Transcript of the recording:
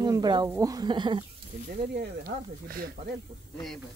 Bravo. Él debería de dejarse, si es bien para él, pues. Sí, pues.